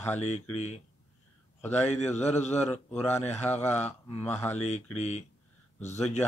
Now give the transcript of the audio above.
محلې کړي. خدای دې زر زر ورانې هغه محلې کړي. زه.